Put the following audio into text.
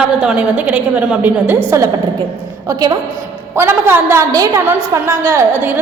தவணை வந்து கிடைக்கப்பெறும் அப்படின்னு வந்து சொல்லப்பட்டிருக்கு. ஓகேவா? நமக்கு அந்த டேட் அனௌன்ஸ் பண்ணாங்க, அது.